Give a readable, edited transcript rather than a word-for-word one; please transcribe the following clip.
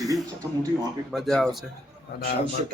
મજા આવશે. અને.